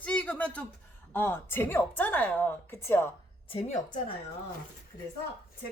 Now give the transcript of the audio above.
찍으면 좀 재미없잖아요. 그쵸? 재미없잖아요. 그래서 제가.